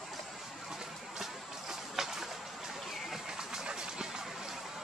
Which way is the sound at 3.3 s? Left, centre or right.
Centre.